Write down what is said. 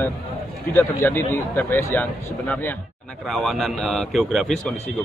Tidak terjadi di TPS yang sebenarnya. Karena kerawanan geografis, kondisi.